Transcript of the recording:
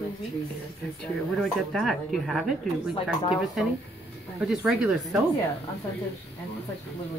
Antibacterial. Where do I get that? Do you have it? Do you give us any? Oh, just regular soap. Yeah, unscented, and it's like literally.